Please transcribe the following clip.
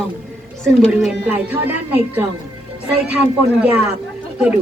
ซึ่งบริเวณปลายท่อด้านในกล่องใส่ถ่านป่นหยาบเพื่อดู